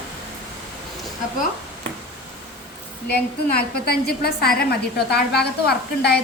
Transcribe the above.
അപ്പോൾ length 45 plus അര മതി കേട്ടോ. താഴ്ഭാഗത്ത് വർക്ക് ഉണ്ടായത്.